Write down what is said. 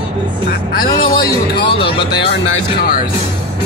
I don't know what you would call them, but they are nice cars.